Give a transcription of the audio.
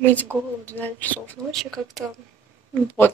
Мыть голову в 12 часов ночи как-то. Вот.